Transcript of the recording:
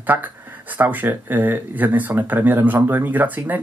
Tak stał się z jednej strony premierem rządu emigracyjnego,